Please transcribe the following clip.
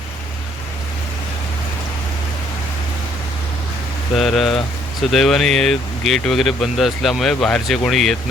तर सुदैवाने हे गेट वगैरे बंद असल्यामुळे बाहेरचे कोणी येत नाही.